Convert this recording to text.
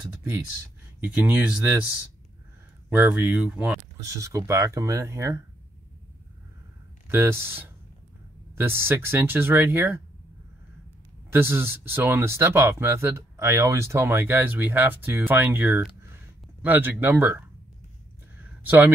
To the piece. You can use this wherever you want. Let's just go back a minute here. This 6 inches right here. This is, so in the Stepoff method, I always tell my guys we have to find your magic number. So I mean,